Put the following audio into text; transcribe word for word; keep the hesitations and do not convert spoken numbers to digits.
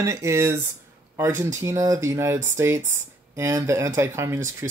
One is Argentina, the United States, and the Anti-Communist Crusade.